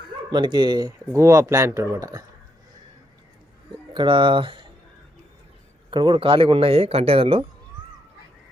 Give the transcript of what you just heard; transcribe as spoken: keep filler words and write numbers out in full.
మనకి guava plant అనమాట. ఇక్కడ ఇక్కడ కూడా ఖాళీగా ఉన్నాయి కంటైనర్లు.